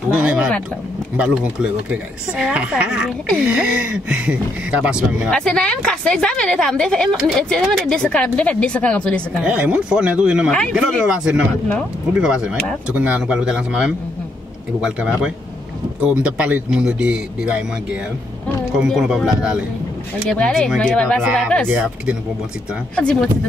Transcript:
Ou renmen mat. M pral ouvri yon club, ok guys. Ka pase menm la. Pase nan MCAS, egzamen leta, m te fè, te mande 240, m te fè 240 sou 240. Eh, moun fò nèt ou ye nan mat. Gen lè ou pi fò pase m nan mat. Non. Ou pi fò pase m, right? Se kounya nou pral lopital ansanm avè m? Epi ou pral travay aprè? Oh, m t ap pale moun yo de bagay mangè a. Kòm m konnen w pa la talè. Mangè prale, mangè pral pase vakans. Mangè ap kite nou pou yon bon ti tan. Di bon ti tan.